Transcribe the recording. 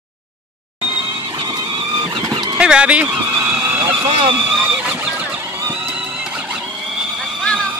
Hey, Robbie. Watch Mom. Watch Mama.